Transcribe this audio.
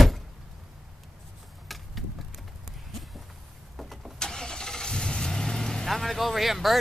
Now I'm going to go over here and burn.